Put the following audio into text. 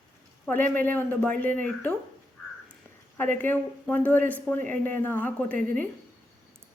ಒಲೆ ಮೇಲೆ ಒಂದು ಬಾಣಲೆನ ಇಟ್ಟು ಅದಕ್ಕೆ 1.5 ಸ್ಪೂನ್ ಎಣ್ಣೆಯನ್ನು ಹಾಕೋತಾ ಇದ್ದೀನಿ.